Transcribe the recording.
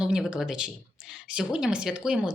Шановні викладачі, сьогодні ми святкуємо.